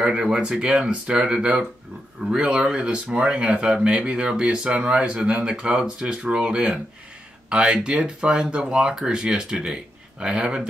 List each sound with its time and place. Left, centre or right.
0.0 s speech: centre